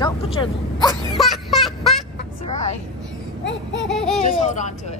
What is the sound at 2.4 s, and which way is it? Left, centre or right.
Vehicle, left.